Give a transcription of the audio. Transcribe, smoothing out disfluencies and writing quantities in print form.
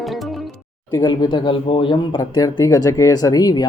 கல்பித கல்போயம் பிரத்யர்த்தி Gajakesari.